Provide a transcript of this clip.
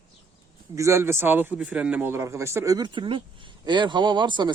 Güzel ve sağlıklı bir frenleme olur arkadaşlar. Öbür türlü eğer hava varsa